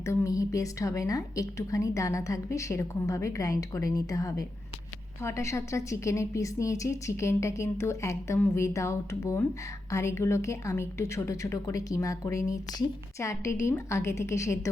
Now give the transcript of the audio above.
একদম মিহি পেস্ট হবে না, একটুখানি দানা থাকবে, সেরকমভাবে গ্রাইন্ড করে নিতে হবে। 6টা 7টা চিকেনের পিস নিয়েছি। চিকেনটা কিন্তু একদম উইদাউট বোন। আর এগুলোকে আমি একটু ছোট ছোট করে কিমা করে নিচ্ছি। 4টে ডিম আগে থেকে সেদ্ধ।